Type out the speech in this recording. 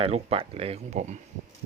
ลูกปัดเลยของผม